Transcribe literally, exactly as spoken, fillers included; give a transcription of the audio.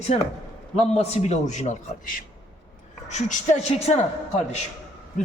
Çeksene. Lambası bile orijinal kardeşim. Şu çitten çeksene kardeşim.